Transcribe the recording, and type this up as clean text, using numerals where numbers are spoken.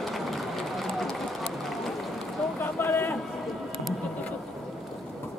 頑張れ。